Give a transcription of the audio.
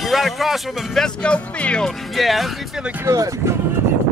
We're right across from Invesco Field. Yeah, we feeling good.